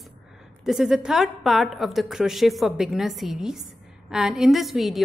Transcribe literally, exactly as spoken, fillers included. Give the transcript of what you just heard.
This is the third part of the Crochet for Beginner series, and in this video